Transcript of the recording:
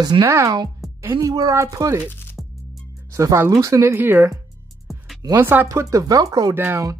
Now, anywhere I put it, so if I loosen it here, once I put the Velcro down,